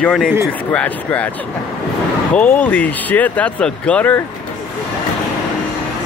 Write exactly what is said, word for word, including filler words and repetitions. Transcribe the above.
Your name to Scratch Scratch. Holy shit, that's a gutter.